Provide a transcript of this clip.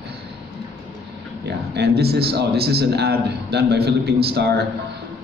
Yeah, and this is an ad done by Philippine Star.